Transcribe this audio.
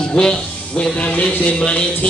Well, when I mention my